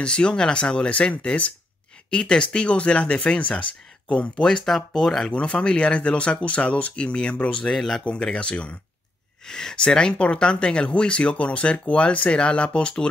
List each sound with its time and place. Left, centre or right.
0.0 s speech: left
4.5 s speech: centre
5.3 s speech: left
7.7 s speech: centre
8.0 s speech: left
9.5 s speech: centre